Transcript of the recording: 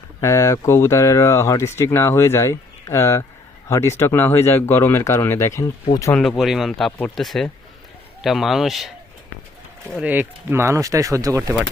কবুতরের hot stick না হয়ে যায়, হট স্টক না হয়ে যায় গরমের কারণে। দেখেন প্রচণ্ড পরিমাণ তাপ পড়তেছে, এটা মানুষ, ওরে মানুষটাই সহ্য করতে পারছে।